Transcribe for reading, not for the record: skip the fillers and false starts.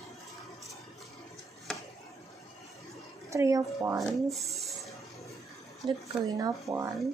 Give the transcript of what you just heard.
Three of Wands, the Queen of Wands.